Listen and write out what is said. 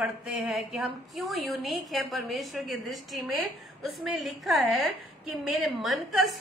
पढ़ते हैं कि हम क्यों यूनिक हैं परमेश्वर की दृष्टि में, उसमें लिखा है कि मेरे मन का।